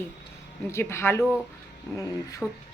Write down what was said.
যে ভালো।